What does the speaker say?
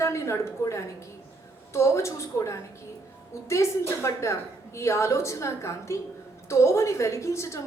నడుపుకోవడానికి, తోవ చూసుకోవడానికి ఉద్దేశించబడ్డ ఈ ఆలోచన కాంతి తోవని వెలిగించటం.